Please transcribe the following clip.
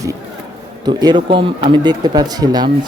তো এরকম আমি দেখতে পাচ্ছিলাম।